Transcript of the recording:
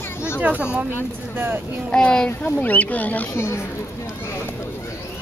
那叫什么名字的鹦鹉？哎，他们有一个人在训练。